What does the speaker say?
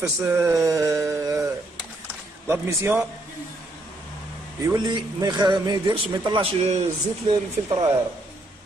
L'admission يولي ما يديرش، ما يطلعش الزيت لل filtre à air.